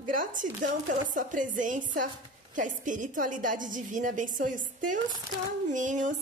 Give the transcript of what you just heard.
Gratidão pela sua presença. Que a espiritualidade divina abençoe os teus caminhos.